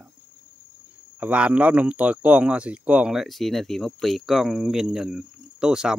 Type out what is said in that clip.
Vaan lorz norm doix gorngv, se gorngv lĕ, si naaiv thì maiv beic gorngv mienh nyanc douv sam.